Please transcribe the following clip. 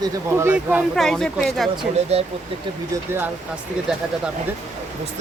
এটা বলা লাগবে না, খুবই কম প্রাইসে আপুটা অনেক কষ্ট করে পেয়ে যাচ্ছেন। বলে দেয় প্রত্যেকটা ভিডিওতে, আর কাছ থেকে দেখা যাতে আপনাদের বুঝতে।